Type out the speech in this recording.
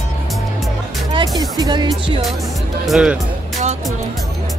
Herkes sigara içiyor. Evet. Rahat olun.